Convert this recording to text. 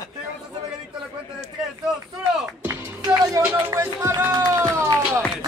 Llegamos a ese veredicto a la cuenta de 3, 2, 1. ¡Se lo llevan Always Malo!